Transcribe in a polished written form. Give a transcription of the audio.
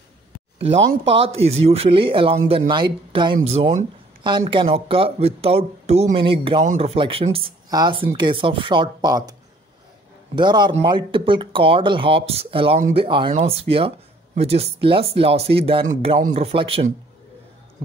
Long path is usually along the nighttime zone and can occur without too many ground reflections as in case of short path. There are multiple chordal hops along the ionosphere, which is less lossy than ground reflection.